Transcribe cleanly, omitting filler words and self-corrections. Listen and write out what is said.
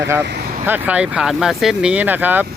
นะครับ ถ้าใครผ่านมาเส้นนี้นะครับ